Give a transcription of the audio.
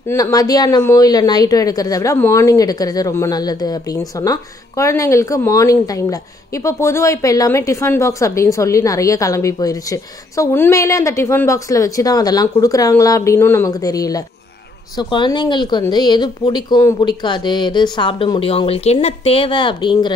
மத்தியானமோ இல்லை நைட்டோ எடுக்கிறத விட மார்னிங் எடுக்கிறது ரொம்ப நல்லது அப்படின்னு சொன்னால் குழந்தைங்களுக்கு மார்னிங் டைமில் இப்போ பொதுவாக இப்போ எல்லாமே டிஃபன் பாக்ஸ் அப்படின்னு சொல்லி நிறைய கிளம்பி போயிருச்சு. ஸோ உண்மையிலே அந்த டிஃபன் பாக்ஸில் வச்சு தான் அதெல்லாம் கொடுக்குறாங்களா அப்படின்னும் நமக்கு தெரியல. ஸோ குழந்தைங்களுக்கு வந்து எது பிடிக்கும் பிடிக்காது, எது சாப்பிட முடியும், அவங்களுக்கு என்ன தேவை அப்படிங்கிற.